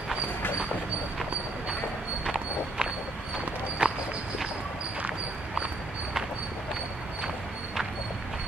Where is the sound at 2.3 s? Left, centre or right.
Centre.